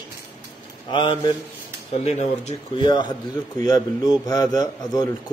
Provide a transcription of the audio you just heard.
عامل، خليني اورجيكم اياه، أحدد لكم اياه باللوب. هذا هذول.